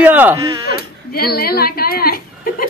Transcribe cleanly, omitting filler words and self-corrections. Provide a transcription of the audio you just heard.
जे ले ला का है।